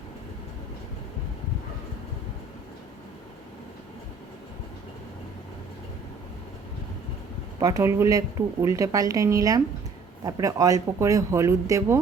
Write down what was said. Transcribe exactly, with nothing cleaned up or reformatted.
পটলগুলো একটু উল্টে পাল্টে নিলাম। তারপরে অল্প করে হলুদ দেব।